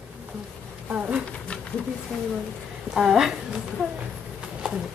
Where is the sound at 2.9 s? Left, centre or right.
Centre.